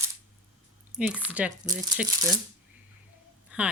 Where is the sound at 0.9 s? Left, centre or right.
Centre.